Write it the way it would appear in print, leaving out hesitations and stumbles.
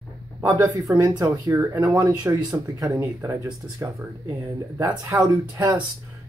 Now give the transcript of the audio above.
Bob Duffy from Intel here, and I want to show you something kind of neat that I just discovered, and that's how to test